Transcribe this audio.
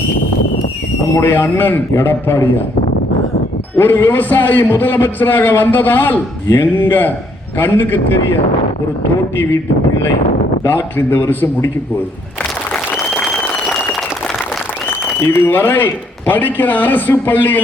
நம்முடைய அண்ணன் எடப்பாடியார் ஒரு விவசாயி முதலமைச்சராக வந்ததால் எங்க கண்ணுக்கு தெரிய ஒரு தோட்டி வீட்டு பிள்ளை டாக்டர் இந்த வருஷம் முடிக்க போகுது. இதுவரை படிக்கிற அரசு பள்ளியில்.